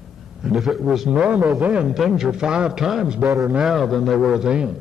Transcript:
And if it was normal then, things are 5 times better now than they were then.